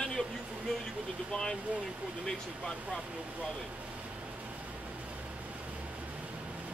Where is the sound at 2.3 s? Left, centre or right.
Centre.